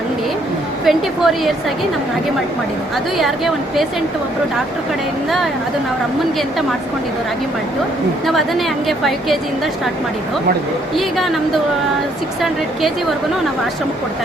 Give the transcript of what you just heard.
ಅಂಗಡಿ 24 ಇಯರ್ಸ್ ಆಗಿ ನಮ್ಗೆ ರಾಗಿ ಮಾಲ್ಟ್ ಮಾಡಿದ್ದು. ಅದು ಯಾರಿಗೆ ಒಂದು ಪೇಷಂಟ್ ಒಬ್ಬರು ಡಾಕ್ಟ್ರ್ ಕಡೆಯಿಂದ ಅದನ್ನ ಅವ್ರ ಅಮ್ಮನಿಗೆ ಅಂತ ಮಾಡಿಸ್ಕೊಂಡಿದ್ದು ರಾಗಿ ಮಾಲ್ಟು. ನಾವು ಅದನ್ನೇ ಹಂಗೆ 5 ಕೆಜಿಯಿಂದ ಸ್ಟಾರ್ಟ್ ಮಾಡಿದ್ದು. ಈಗ ನಮ್ಮದು 600 ಕೆಜಿವರೆಗೂ ನಾವು ಆಶ್ರಮಕ್ಕೆ ಕೊಡ್ತಾ.